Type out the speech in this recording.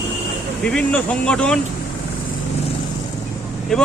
বিভিন্ন সংগঠন।